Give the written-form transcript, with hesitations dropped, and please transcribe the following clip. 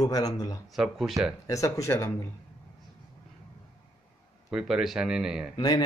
है अल्हम्दुलिल्लाह. सब खुश है? ऐसा खुश है अल्हम्दुलिल्लाह. कोई परेशानी नहीं है? नहीं.